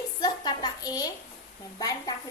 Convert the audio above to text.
Seh kata e man banta.